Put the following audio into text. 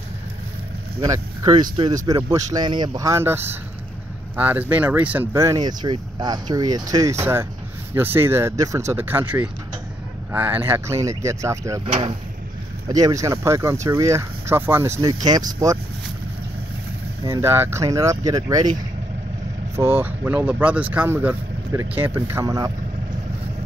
We're gonna cruise through this bit of bushland here behind us. There's been a recent burn here through here too, so you'll see the difference of the country and how clean it gets after a burn. But yeah, we're just gonna poke on through here, try find this new camp spot and clean it up, get it ready for when all the brothers come. We've got a bit of camping coming up.